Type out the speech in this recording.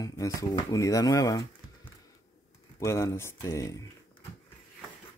En su unidad nueva puedan.